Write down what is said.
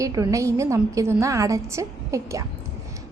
ഇനി നമുക്കിതൊന്ന് അടച്ച് വെക്കാം.